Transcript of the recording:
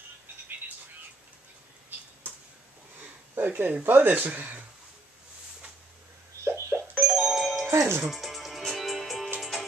Okay, bonus round. Random.